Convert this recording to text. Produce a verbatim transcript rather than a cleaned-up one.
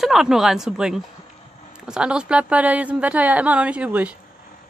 Ordnung reinzubringen. Was anderes bleibt bei diesem Wetter ja immer noch nicht übrig.